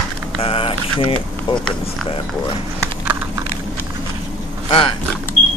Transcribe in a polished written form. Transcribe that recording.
I can't open this bad boy. Alright.